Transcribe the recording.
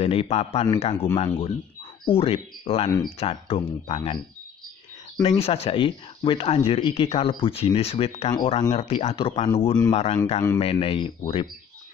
Wenehi papan kanggo manggon, urip lan cadhong pangan. Ning sajake wit anjir iki kalebu jinis wit kang ora ngerti atur panuwun marang kang menehi urip.